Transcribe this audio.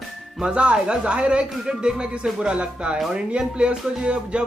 मजा आएगा। जाहिर है क्रिकेट देखना किसे बुरा लगता है, और इंडियन प्लेयर्स को जब